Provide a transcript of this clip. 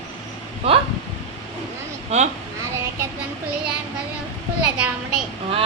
હો. હા. મારે વેકેશન ખુલી જાય ને પછી સ્કૂલે જવા મળે. હા.